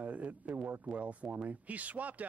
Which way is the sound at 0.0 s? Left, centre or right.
Right.